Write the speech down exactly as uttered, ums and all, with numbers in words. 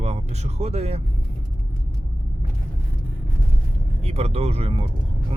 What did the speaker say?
Увагу пішоходові. І продовжуємо рух. У